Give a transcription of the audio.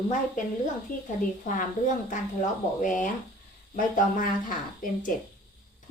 ไม่เป็นเรื่องที่คดีความเรื่องการทะเลาะเบาะแว้ง ใบต่อมาค่ะเป็น7